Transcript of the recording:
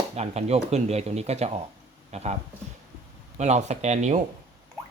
ดันคันโยกขึ้นเดือยตัวนี้ก็จะออกนะครับ เมื่อเราสแกนนิ้ว